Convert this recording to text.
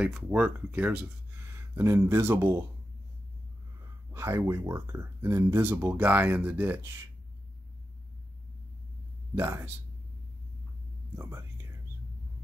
Late for work, who cares if an invisible highway worker, an invisible guy in the ditch dies? Nobody cares.